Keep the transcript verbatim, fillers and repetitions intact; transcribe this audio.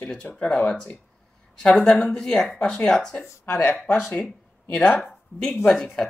ছেলে ছোকরারাও আছে। সারদানন্দজি এক পাশে আছেন আর এক পাশে এরা ডিগবাজি খাচ্ছে।